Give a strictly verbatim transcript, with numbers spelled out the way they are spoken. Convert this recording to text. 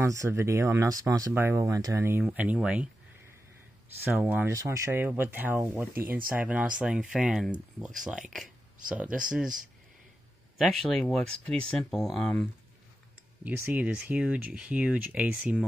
Sponsor video. I'm not sponsored by Rowenta in any, any way. So I um, just want to show you what how what the inside of an oscillating fan looks like. So this is, it actually works pretty simple. Um, you see this huge, huge A C motor.